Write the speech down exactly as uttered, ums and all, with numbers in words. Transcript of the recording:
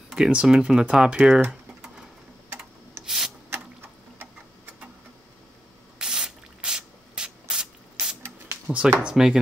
Getting some in from the top here. Looks like it's making